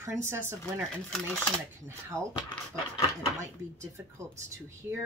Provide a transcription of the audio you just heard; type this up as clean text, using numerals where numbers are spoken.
Princess of Winter information that can help, but it might be difficult to hear.